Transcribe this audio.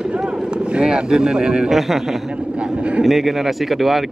Ini Adin ini. Ini generasi kedua.